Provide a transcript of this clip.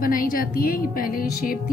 बनाई जाती है। ये पहले शेप।